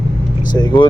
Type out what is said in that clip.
Say good.